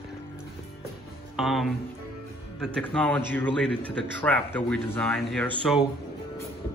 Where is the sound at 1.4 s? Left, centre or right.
Centre.